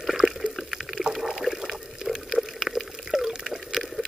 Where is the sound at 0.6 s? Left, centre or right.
Centre.